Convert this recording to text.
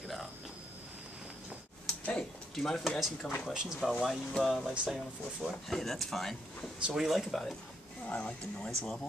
It out. Hey, do you mind if we ask you a couple of questions about why you like studying on the fourth floor? Hey, that's fine. So what do you like about it? Well, I like the noise level.